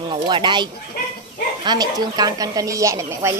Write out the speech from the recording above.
Ngủ ở đây. À, mẹ thương con đi ra để mẹ quay.